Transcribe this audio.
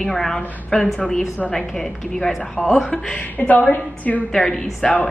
Around for them to leave so that I could give you guys a haul. It's already 2:30, so